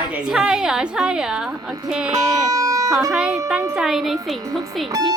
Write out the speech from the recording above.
ใช่เหรอ ใช่เหรอ โอเค ขอให้ตั้งใจในสิ่งทุกสิ่งที่